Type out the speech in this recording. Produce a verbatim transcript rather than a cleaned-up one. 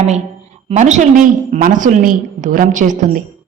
మనుషుల్ని మనసుల్ని దూరం చేస్తుంది.